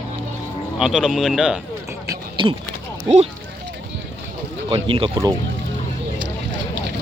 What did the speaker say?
เอาตัวละหมื่นเด้อ อู้ ก้อนหินก็โคโล